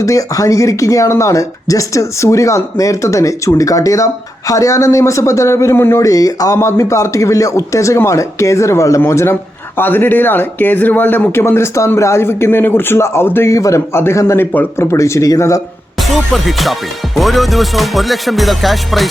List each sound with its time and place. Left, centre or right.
0.0 s speech: left
5.7 s speech: left
6.0 s speech: left
6.6 s speech: left
9.7 s speech: left
11.3 s speech: left
12.2 s speech: left
13.5 s speech: left
13.9 s speech: left
14.3 s speech: left
14.8 s speech: left
16.0 s music: centre